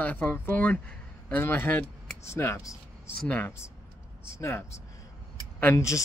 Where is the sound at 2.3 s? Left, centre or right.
Left.